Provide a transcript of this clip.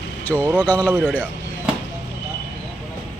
ചോറ് വെക്കാന്നുള്ള പരിപാടിയാണ്.